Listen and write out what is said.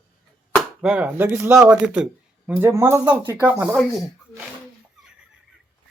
बघा, लगेच लावा तिथं, म्हणजे मलाच लावती का मला. अयो.